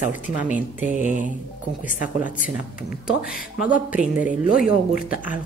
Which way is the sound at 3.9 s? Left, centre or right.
Centre.